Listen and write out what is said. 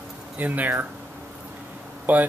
in there. But